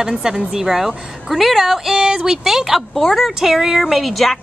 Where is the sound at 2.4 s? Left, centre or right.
Centre.